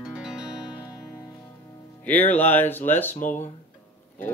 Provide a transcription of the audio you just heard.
Here lies Les Moore.